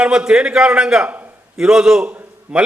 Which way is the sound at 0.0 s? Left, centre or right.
Centre.